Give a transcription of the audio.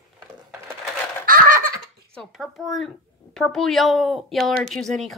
So purple, yellow, yellow, or choose any color.